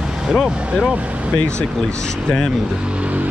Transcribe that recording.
It all basically stemmed.